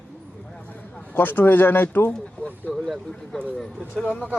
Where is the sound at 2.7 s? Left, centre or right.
Centre.